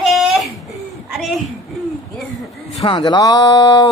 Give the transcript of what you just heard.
अरे। हाँ, जलाओ।